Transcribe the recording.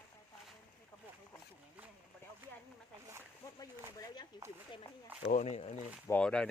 กระบอกมันสูงๆ อย่างนี้ยังบ่ได้เอาเบี้ยนี่มาใส่เนี่ย มดมาอยู่เนี่ยบ่ได้เอายาขิวๆ มาใส่มาที่เนี่ย โอ้ นี่ อันนี้บ่อได้